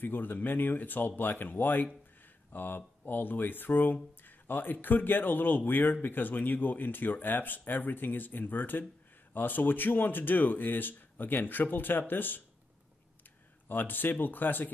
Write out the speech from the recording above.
If you go to the menu, it's all black and white all the way through. It could get a little weird because when you go into your apps, everything is inverted. So what you want to do is, again, triple tap this, disable classic